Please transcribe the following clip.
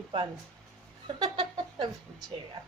Pan.